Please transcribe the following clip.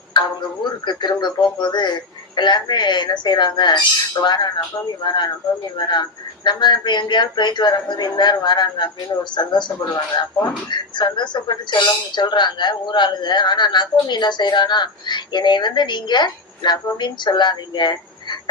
அவங்க ஊருக்கு திரும்ப போகும்போது எல்லாருமே என்ன செய்யறாங்க, வாரா நகோமி வாரா, நகோமி வாரா, நம்ம இப்ப எங்கேயாவது போயிட்டு வரும்போது இன்னாரும் வராங்க அப்படின்னு ஒரு சந்தோஷப்படுவாங்க. அப்போ சந்தோஷப்பட்டு சொல்றாங்க ஊராளுங்க. ஆனா நகோமி என்ன செய்யறான்னா, என்னை வந்து நீங்க நகோமின்னு சொல்லாதீங்க,